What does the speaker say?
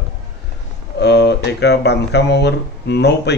एका बांधकामावर 9 पैकी.